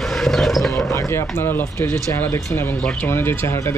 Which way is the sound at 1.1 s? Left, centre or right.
Left.